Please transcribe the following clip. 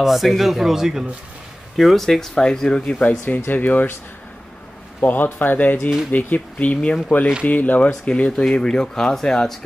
Single फिरोजी colour. 2650 की price range है व्यूअर्स, बहुत फ़ायदा है जी। देखिए premium quality lovers के लिए तो ये वीडियो खास है आज।